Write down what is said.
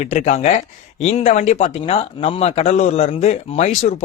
விட்டுருக்காங்க. இந்த வண்டி பார்த்தீங்கன்னா நம்ம கடலூர்ல இருந்து மைசூர்.